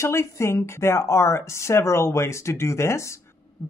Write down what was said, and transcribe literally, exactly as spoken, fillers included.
Actually think there are several ways to do this.